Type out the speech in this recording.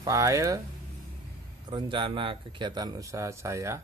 File rencana kegiatan usaha saya.